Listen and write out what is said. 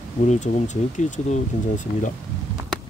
물을 조금 적게 줘도 괜찮습니다.